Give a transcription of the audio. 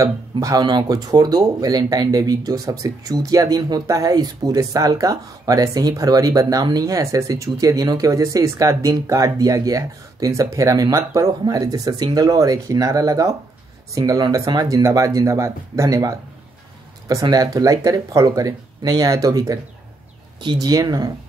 भावनाओं को छोड़ दो। वैलेंटाइन डे भी जो सबसे चूतिया दिन होता है इस पूरे साल का, और ऐसे ही फरवरी बदनाम नहीं है, ऐसे ऐसे चूतिया दिनों की वजह से इसका दिन काट दिया गया है। तो इन सब फेरा में मत पड़ो, हमारे जैसा सिंगल रहो और एक ही नारा लगाओ, सिंगल लौंडा समाज जिंदाबाद जिंदाबाद। धन्यवाद। पसंद आया तो लाइक करें, फॉलो करें, नहीं आया तो भी करें, कीजिए ना।